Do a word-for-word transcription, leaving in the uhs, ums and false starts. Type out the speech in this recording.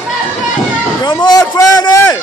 Come on, Franny!